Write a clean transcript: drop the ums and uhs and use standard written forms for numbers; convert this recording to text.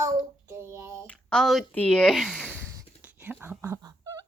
Oh dear. Oh dear. 귀여워.